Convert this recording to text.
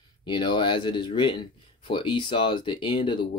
You know, as it is written, for Esau is the end of the world.